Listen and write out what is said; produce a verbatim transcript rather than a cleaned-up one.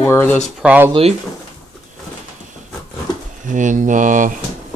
Wear this proudly. And uh,